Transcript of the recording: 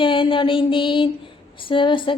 நொடிந்தேன்.